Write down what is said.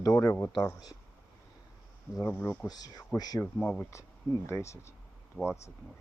Помідорів отак ось. Зроблю кущів, мабуть, ну, 10, 20 може.